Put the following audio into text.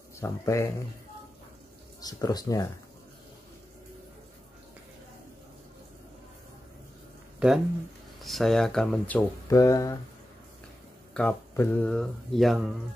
Sampai seterusnya. Dan saya akan mencoba kabel yang